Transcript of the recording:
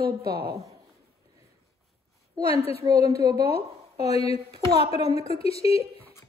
Ball. Once it's rolled into a ball, all you plop it on the cookie sheet.